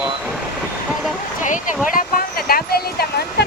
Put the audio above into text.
હું જઈને વડાપાવ ને દાબેલી તમે અંતર.